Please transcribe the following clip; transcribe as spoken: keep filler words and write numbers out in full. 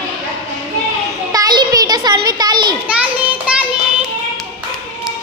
ताली पीटो सानवी, ताली ताली ताली।